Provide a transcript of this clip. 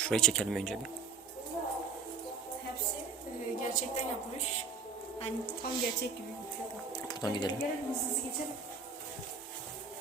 Şurayı çekelim önce bir. Hepsi gerçekten yapmış. Hani tam gerçek gibi. Buradan gidelim. Gel, hızlı hızlı geçelim.